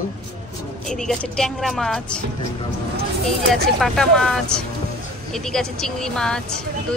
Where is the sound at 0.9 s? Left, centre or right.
Centre.